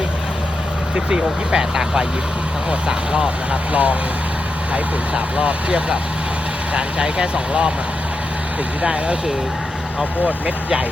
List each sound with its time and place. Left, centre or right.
0.9 s speech: right
2.6 s speech: right
3.5 s speech: right
8.8 s speech: right